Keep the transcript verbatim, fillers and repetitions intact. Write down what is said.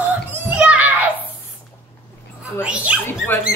Yes! Let's see what